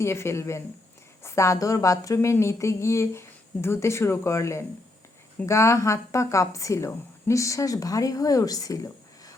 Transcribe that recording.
ফেলবেন। চাদর বাথরুমে নিতে গিয়ে ধুতে শুরু করলেন। গা হাত পা কাঁপছিল, নিঃশ্বাস ভারী হয়ে উঠছিল।